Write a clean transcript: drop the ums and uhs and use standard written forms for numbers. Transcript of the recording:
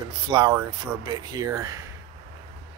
Been flowering for a bit here.